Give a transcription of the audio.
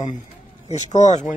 It scars when.